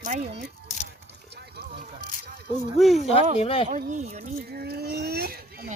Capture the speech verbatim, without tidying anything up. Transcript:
ไม้อยู่นี่ อุ้ย ยอดหนีเลย โอ้ยนี่อยู่นี่